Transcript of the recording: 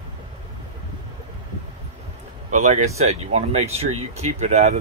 But like I said, you want to make sure you keep it out of